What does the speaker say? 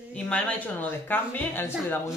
Ismael me ha dicho no lo descambie, a él se le da muy